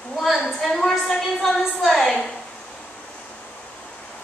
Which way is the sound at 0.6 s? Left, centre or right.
Centre.